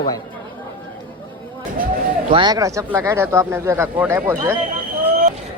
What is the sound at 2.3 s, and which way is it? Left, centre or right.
Speech, centre.